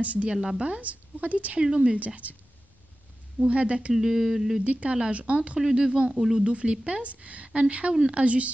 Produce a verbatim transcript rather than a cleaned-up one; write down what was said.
ديال la base وغادي تحلو من التحت، وهذاك le décalage entre le devant و le dos في les pinces نحاول ن ajuster.